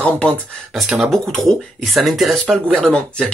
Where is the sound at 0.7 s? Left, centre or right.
Centre.